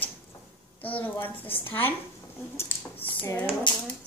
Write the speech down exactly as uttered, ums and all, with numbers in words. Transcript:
The little ones this time. Mm-hmm. So.